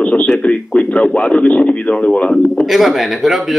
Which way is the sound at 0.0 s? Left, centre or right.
Left.